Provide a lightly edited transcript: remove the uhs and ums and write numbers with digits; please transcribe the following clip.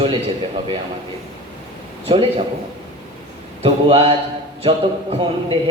চলে যেতে হবে আমাকে, চলে যাব। তবু আজ যতক্ষণ দেহে।